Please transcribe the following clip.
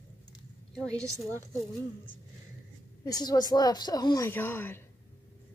Yo, he just left the wings. This is what's left. Oh my god.